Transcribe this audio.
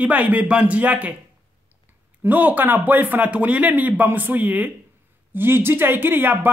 I b'a ye i bɛ bandiya kɛ. N'o kana bɔ yen fana tuguni, ile m'i bamuso ye, y'i jija i k'i ya.